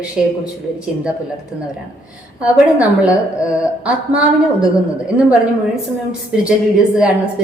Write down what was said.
രക്ഷയെക്കുറിച്ചുള്ളൊരു ചിന്ത പുലർത്തുന്നവരാണ്. അവിടെ നമ്മൾ ആത്മാവിനെ ഉതകുന്നത് എന്നും പറഞ്ഞ് മുഴുവൻ സമയം സ്പിരിച്വൽ വീഡിയോസ് കാണണം.